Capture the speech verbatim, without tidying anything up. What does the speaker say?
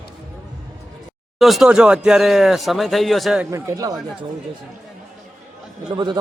દોસ્તો, જો અત્યારે સમય થઈ ગયો છે, એક મિનિટ, કેટલા વાગ્યા જોવું જોઈશે એટલું બધું.